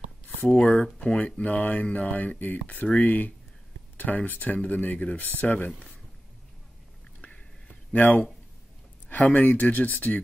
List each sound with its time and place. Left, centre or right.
0.5 s speech: left
5.7 s speech: left
7.9 s speech: left